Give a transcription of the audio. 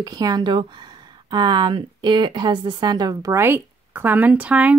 Candle. It has the scent of bright clementine.